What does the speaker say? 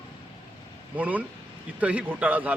म्हणून इथंही घोटाळा झाला.